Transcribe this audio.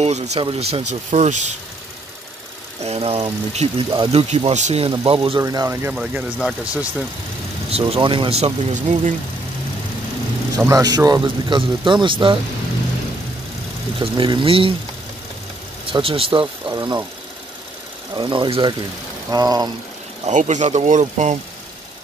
And temperature sensor first. And I do keep on seeing the bubbles every now and again, but again, it's not consistent. So it's only when something is moving. So I'm not sure if it's because of the thermostat, because maybe me touching stuff. I don't know. I don't know exactly. I hope it's not the water pump.